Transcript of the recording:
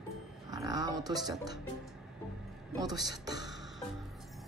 あら、落としちゃった。落としちゃった。